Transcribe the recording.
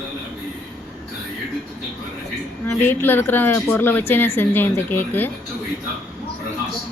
நான் வீட்டில் இருக்கிற பொருளை வச்சே நான் செஞ்சேன் இந்த கேக்கு.